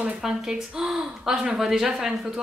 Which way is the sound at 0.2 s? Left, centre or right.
Centre.